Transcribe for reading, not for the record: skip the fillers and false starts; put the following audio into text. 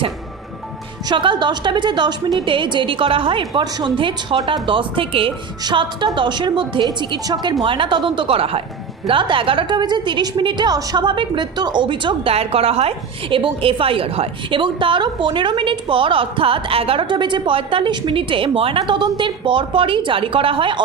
সকাল 10টা বেজে 10 মিনিটে জেডি করা হয়। এরপর সন্ধে 6টা 10 থেকে 7টা 10-এর মধ্যে চিকিৎসকের ময়নাতদন্ত করা হয়। রাত 11টা বেজে 30 মিনিটে অস্বাভাবিক মৃত্যুর অভিযোগ দায়ের করা হয় এবং এফআইআর হয় এবং তারও 15 মিনিট পর অর্থাৎ 11টা বেজে 45 মিনিটে ময়নাতদন্তের পরপরই জারি করা হয়।